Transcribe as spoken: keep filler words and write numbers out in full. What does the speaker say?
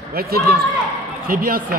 Ouais, c'est bien. C'est bien ça.